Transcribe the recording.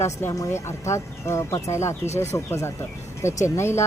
असल्यामुळे अर्थात पचायला अतिशय सोपं जातं. तर चेन्नईला.